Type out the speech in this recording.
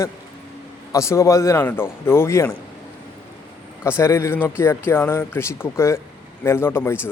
അസുഖബാധിതനാണ് കേട്ടോ, രോഗിയാണ്. കസേരയിലിരുന്നൊക്കെയൊക്കെയാണ് കൃഷിക്കൊക്കെ മേൽനോട്ടം വഹിച്ചത്.